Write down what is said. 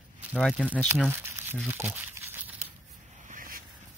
Давайте начнем с жуков.